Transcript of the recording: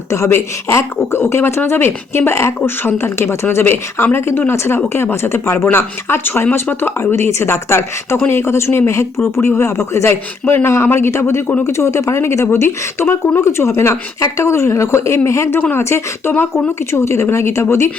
হবে। এক ওকে বাঁচানো যাবে কিংবা এক ওর সন্তানকে বাঁচানো যাবে। আমরা কিন্তু না ছাড়া ওকে আর বাঁচাতে পারবো না। আর 6 মাস মতো আয়ু দিয়েছে ডাক্তার। তখন এই কথা শুনে মেহেক পুরোপুরিভাবে অবাক হয়ে যায়, বলে না, আমার গীতাবতীর কোনো কিছু হতে পারে না। গীতাবতী, তোমার কোনো কিছু হবে না। একটা কথা শুনে রাখো, এই মেহেক যখন আছে তোমার কোনো কিছু হতে দেবে না গীতাবতী।